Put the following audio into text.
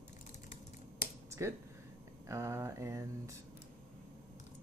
That's good. And